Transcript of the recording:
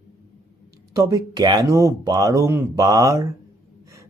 তবে কেন বারংবার?